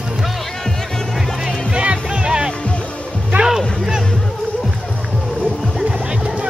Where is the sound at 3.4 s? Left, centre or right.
Centre.